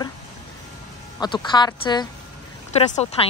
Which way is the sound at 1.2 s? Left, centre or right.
Centre.